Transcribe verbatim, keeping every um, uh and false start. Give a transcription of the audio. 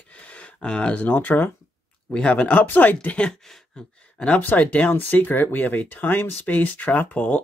Uh, as an ultra. We have an upside down, an upside down secret. We have a time space trap hole.